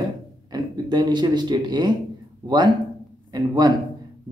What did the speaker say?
And with the initial state A, 1 and 1.